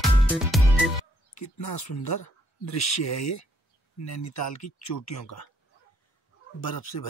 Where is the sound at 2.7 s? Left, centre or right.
Left.